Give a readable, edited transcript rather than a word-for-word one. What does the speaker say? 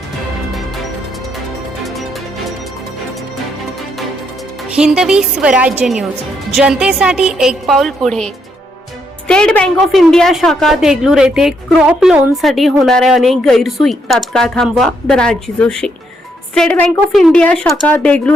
Hindavi Swarajya news, जनतेसाठी एक पाऊल पुढे. State bank of India शाखा देगलूर येथे क्रॉप लोनसाठी होणाऱ्या अनेक गैरसोयी तात्काळ थांबवा, Dhanaji Joshi. State bank of India शाखा देगलूर.